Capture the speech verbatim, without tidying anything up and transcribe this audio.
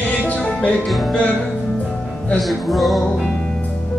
To make it better as it grows.